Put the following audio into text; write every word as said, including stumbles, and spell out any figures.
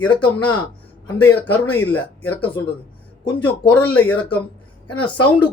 இரக்கம்னா அந்த இற- கருணை இல்லை, இரக்கம் சொல்கிறது கொஞ்சம் குரலில் இரக்கம். ஏன்னா சவுண்டு.